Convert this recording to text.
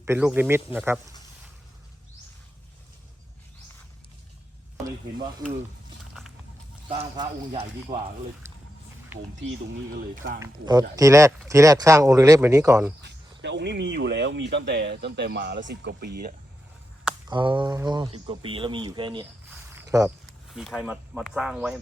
เป็นลูกนิมิตนะครับ เลยเห็นว่าเออสร้างพระองค์ใหญ่ดีกว่าก็เลยผมที่ตรงนี้ก็เลยสร้างองค์ อ๋อ ใหญ่ ทีแรกสร้างองค์เล็กๆแบบนี้ก่อน แต่องค์นี้มีอยู่แล้วมีตั้งแต่มาแล้ว10 กว่าปีแล้ว อ๋อ 10 กว่าปีแล้วมีอยู่แค่เนี้ย ครับ มีใครมาสร้างไว้